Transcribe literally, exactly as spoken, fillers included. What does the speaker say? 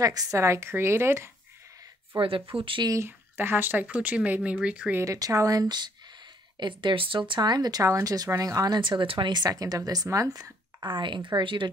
That I created for the Poochie, the hashtag Poochie made me recreate it challenge. It, there's still time. The challenge is running on until the twenty-second of this month. I encourage you to